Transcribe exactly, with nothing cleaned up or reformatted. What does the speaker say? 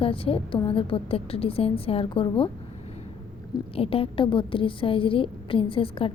আছে, তোমাদের প্রত্যেকটা ডিজাইন শেয়ার করব। এটা একটা বত্রিশ সাইজেরই প্রিন্সেস কাট।